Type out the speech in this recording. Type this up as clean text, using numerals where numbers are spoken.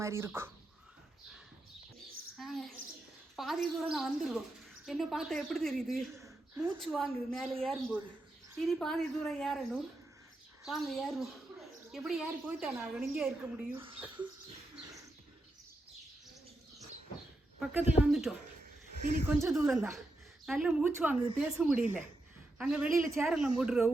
மாதிரி இருக்கும். நாங்கள் பாதி தூரம் தான் வந்துடுவோம். என்ன பார்த்தா எப்படி தெரியுது? மூச்சு வாங்குது மேலே ஏறும்போது. இனி பாதி தூரம் ஏறணும். வாங்க ஏறுவோம். எப்படி ஏறி போய்த்தானே ஆகணும், இங்கே இருக்க முடியும். பக்கத்தில் வந்துட்டோம். இனி கொஞ்சம் தூரம் தான். நல்ல மூச்சு வாங்குது, பேச முடியல. அங்கே வெளியில் சேரெல்லாம் போட்டுருவோம்.